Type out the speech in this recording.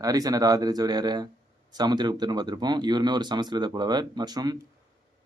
ஹரிசனர் ஆதரிச்சவர் யார்? சமுத்திரகுப்தர்னு பார்த்துருப்போம். இவருமே ஒரு சமஸ்கிருத புலவர். மற்றும்